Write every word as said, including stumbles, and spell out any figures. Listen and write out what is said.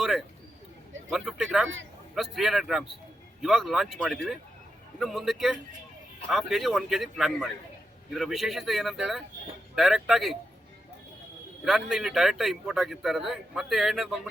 One fifty grams plus three hundred grams ಇವಾಗ launch ಮಾಡಿದ್ದೀವಿ. ಇನ್ನು ಮುಂದಕ್ಕೆ half K G, one K G plan ಮಾಡಿದ್ವಿ. ಇದರ ವಿಶೇಷತೆ ಏನಂತೇಳಿ, ಡೈರೆಕ್ಟಾಗಿ ಇರಾನಿಂದ ಇಲ್ಲಿ ಡೈರೆಕ್ಟಾಗಿ ಇಂಪೋರ್ಟ್ ಆಗಿರ್ತಾ ಇರೋದು. ಮತ್ತೆ ಎರಡನೇದು ಬಂದ್ಬಿಟ್ಟು.